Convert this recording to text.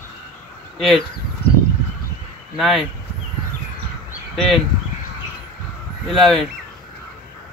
8, 9, 10, 11.